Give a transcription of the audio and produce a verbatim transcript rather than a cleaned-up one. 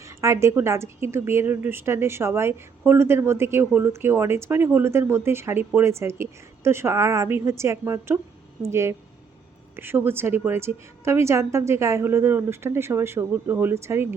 আর দেখুন আজকে কিন্তু বিয়ের অনুষ্ঠানে সবাই হলুদের মধ্যে, কেউ হলুদ কেউ অরেঞ্জ, মানে হলুদের মধ্যে শাড়ি পরেছে আর কি। তো আর আমি হচ্ছে একমাত্র যে সবুজ শাড়ি পরেছি। তো আমি জানতাম যে গায়ে হলুদের অনুষ্ঠানে সবাই সবুজ হলুদ শাড়ি।